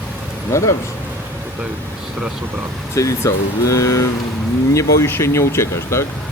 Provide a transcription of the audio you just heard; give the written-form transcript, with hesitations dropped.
No dobrze. Tutaj stresu brak. Czyli co, nie boisz się, nie uciekasz, tak?